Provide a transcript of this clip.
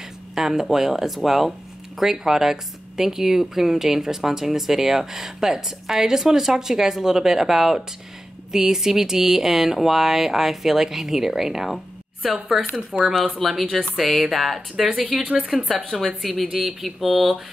The oil as well. Great products. Thank you, PremiumJane, for sponsoring this video. But I just want to talk to you guys a little bit about the CBD and why I feel like I need it right now. So first and foremost, let me just say that there's a huge misconception with CBD. People